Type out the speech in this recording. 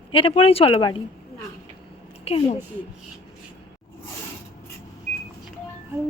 এটা পরেই চলো বাড়ি। না। কেন? ভালো।